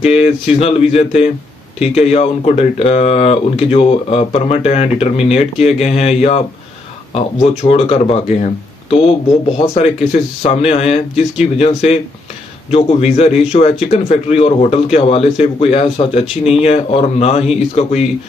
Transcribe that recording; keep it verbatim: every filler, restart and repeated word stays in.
के सीजनल वीज़े थे, ठीक है, या उनको आ, उनके जो परमिट हैं डिटर्मिनेट किए गए हैं या वो छोड़ कर भागे हैं। तो वो बहुत सारे केसेस सामने आए हैं जिसकी वजह से जो कोई वीज़ा रेशो है चिकन फैक्ट्री और होटल के हवाले से वो कोई ऐसा सच अच्छी नहीं है और ना ही इसका कोई।